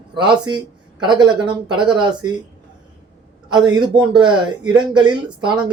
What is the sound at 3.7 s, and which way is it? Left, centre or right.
Speech, centre.